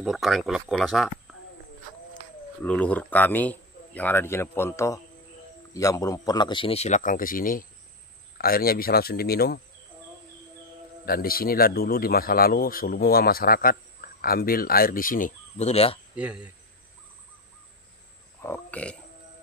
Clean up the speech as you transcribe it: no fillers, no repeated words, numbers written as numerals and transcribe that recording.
Kubur Karaeng Kulla-Kulasa, leluhur kami yang ada di Jeneponto. Yang belum pernah ke sini silakan ke sini. Airnya bisa langsung diminum. Dan disinilah dulu di masa lalu semua masyarakat ambil air di sini. Betul ya? Iya, iya. Oke.